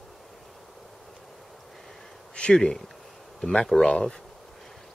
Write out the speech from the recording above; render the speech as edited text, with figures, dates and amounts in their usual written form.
Shooting the Makarov.